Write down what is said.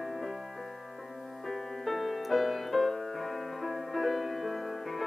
(no speech)